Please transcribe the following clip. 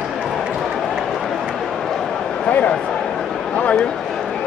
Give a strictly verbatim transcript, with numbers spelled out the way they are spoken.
Cyrus, how are you?